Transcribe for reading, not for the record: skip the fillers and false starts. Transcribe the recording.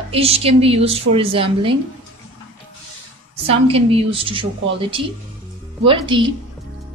Ish can be used for resembling. Some can be used to show quality. Worthy.